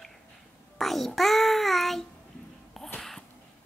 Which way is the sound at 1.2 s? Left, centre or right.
Centre.